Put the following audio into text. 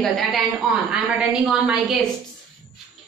Attend on. I am attending on my guests.